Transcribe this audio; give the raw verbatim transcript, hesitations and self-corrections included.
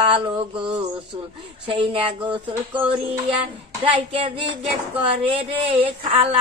ভালো গোসল। সেই না গোসল করিয়া ডাইকে জিজ্ঞেস করে রে খালা।